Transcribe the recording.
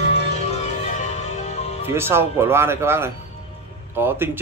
Phía sau của loa này các bác này có tinh.